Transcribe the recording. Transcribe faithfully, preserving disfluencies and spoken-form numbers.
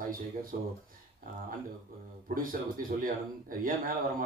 Sai Sekar. So அந்த ப்ரொடியூசரை பற்றி சொல்லி ஆனந்த் ஏன் மேலே வர.